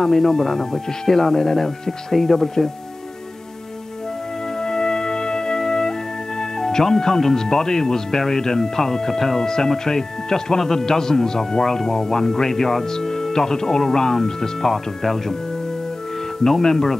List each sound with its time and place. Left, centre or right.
0.0 s speech: centre
4.6 s music: left
6.6 s speech: centre
16.4 s speech: centre